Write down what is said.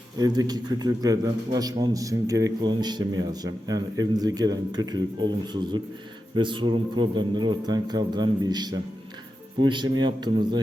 Evdeki kötülüklerden ulaşmanız için gerekli olan işlemi yazacağım. Yani evinize gelen kötülük, olumsuzluk ve sorun problemleri ortadan kaldıran bir işlem. Bu işlemi yaptığımızda